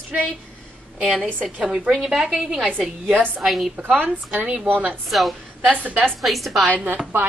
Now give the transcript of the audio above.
Yesterday, and they said, can we bring you back anything? I said, yes, I need pecans and I need walnuts. So that's the best place to buy